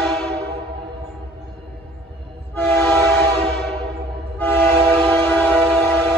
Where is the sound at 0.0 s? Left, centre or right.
Centre.